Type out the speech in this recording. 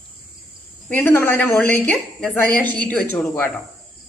വീണ്ടും നമ്മൾ അതിന്റെ മുകളിലേക്ക് ലസാനിയ ഷീറ്റ് വെച്ച് കൊടുക്കുക കേട്ടോ.